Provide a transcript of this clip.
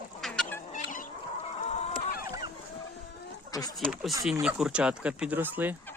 Ось ці осінні курчатка підросли.